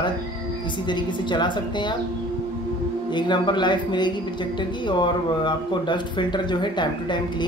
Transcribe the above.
इसी तरीके से चला सकते हैं आप। एक नंबर लाइफ मिलेगी प्रोजेक्टर की। और आपको डस्ट फिल्टर जो है time to time clean.